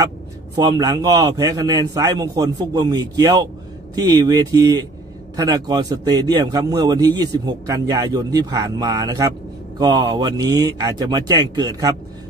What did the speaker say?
ฟอร์มหลังก็แพ้คะแนนซ้ายมงคลฟุกบะหมี่เกี๊ยวที่เวทีธนากรสเตเดียมครับเมื่อวันที่ 26 กันยายนที่ผ่านมานะครับ ก็วันนี้อาจจะมาแจ้งเกิดครับ